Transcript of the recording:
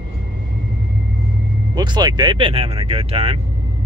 Looks like they've been having a good time.